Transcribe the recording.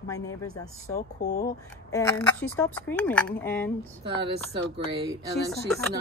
My neighbors are so cool. And she stopped screaming. And that is so great. And then she's